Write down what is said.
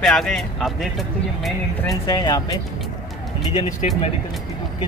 पे आ गए हैं, आप देख सकते हैं ये मेन एंट्रेंस है यहाँ पे indigenous state medical institute के।